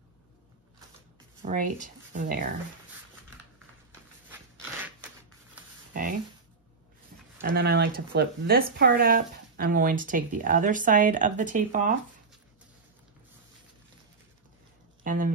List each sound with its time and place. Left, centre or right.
1.4 s speech: right
7.4 s speech: right
15.0 s speech: right